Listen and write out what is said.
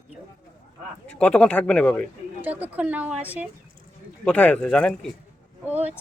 কতক্ষণ থাকবেন এভাবে? যতক্ষণ না ও আসে। কোথায় আছে জানেন কি? ও।